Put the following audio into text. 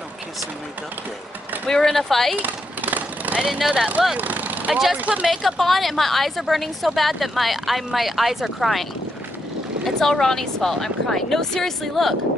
Kiss and make up day. We were in a fight? I didn't know that. Look, I just put makeup on and my eyes are burning so bad that my eyes are crying. It's all Ronnie's fault. I'm crying. No, seriously, look.